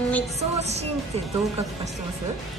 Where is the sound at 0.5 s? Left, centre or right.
Centre.